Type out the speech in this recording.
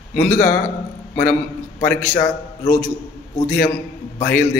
ముందుగా మనం పరీక్ష రోజు ఉదయం బయలుదేరి.